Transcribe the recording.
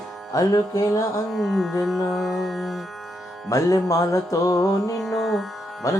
అలుకెల అంజన. మల్లెమాలతో నిన్ను మన.